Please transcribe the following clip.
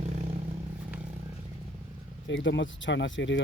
एकदमच छान असे रिझल्ट.